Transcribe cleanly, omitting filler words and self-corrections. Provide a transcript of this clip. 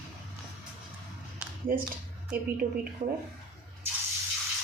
Just এপিট ওপিট করে।